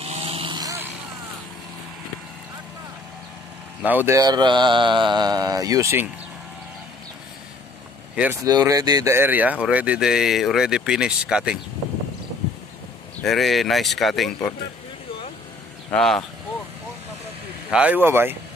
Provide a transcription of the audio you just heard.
Now they are using. Here's already the area. Already they already finished cutting. Very nice cutting for the. Ah. Aywa, bhai.